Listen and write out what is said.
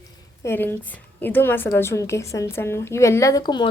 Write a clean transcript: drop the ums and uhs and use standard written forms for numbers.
Earrings. ಇದು ಮಸ್ತ್ ಅದಾವ ಜುಮ್ಕಿ ಸಣ್ಣ ಸಣ್ಣ. ಇವೆಲ್ಲದಕ್ಕೂ.